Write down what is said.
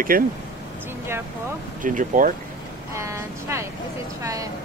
Chicken. Ginger pork. Ginger pork. And chai. This is chai.